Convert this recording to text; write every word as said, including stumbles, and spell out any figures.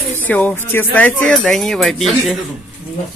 Все в чистоте, да не в обиде.